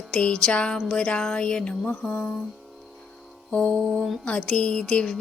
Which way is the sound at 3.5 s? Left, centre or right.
Centre.